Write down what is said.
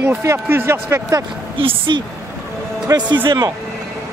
Offert plusieurs spectacles ici, précisément.